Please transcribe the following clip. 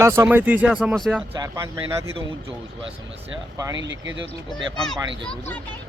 આ સમયથી છે આ સમસ્યા? 4-5 મહિનાથી તો હું જ જોઉં છું આ સમસ્યા. પાણી લીકેજ હતું તો બેફામ પાણી જતું હતું.